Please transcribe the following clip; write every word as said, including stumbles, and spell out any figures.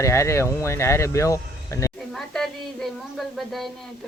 હારે હું એને હારે બેહો અને જય માતાજી, જય મંગલ બધાને. તો.